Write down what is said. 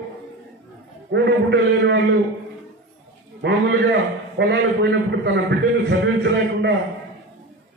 కూడు గుడ్డ లేని వాళ్ళు మామూలుగా పొలాలు పోయినప్పుడు తన బిడ్డను చదివించలేకుండా.